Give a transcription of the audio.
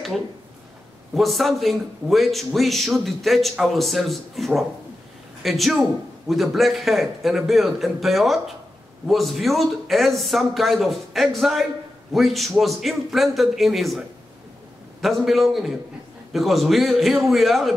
Was something which we should detach ourselves from. A Jew with a black hat and a beard and peyot was viewed as some kind of exile which was implanted in Israel. Doesn't belong in here. Because here we are.